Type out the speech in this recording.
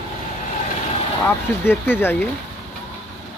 आप सिर्फ देखते जाइए।